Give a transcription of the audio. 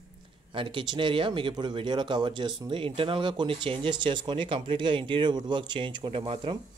And kitchen area మీకు ఇప్పుడు వీడియోలో కవర్ చేస్తుంది. ఇంటర్నల్గా కొన్ని చేంజెస్ చేసుకొని కంప్లీట్గా interior wood work చేయించుకుంటే మాత్రం.